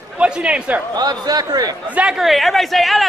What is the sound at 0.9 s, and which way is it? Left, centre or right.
Speech, right.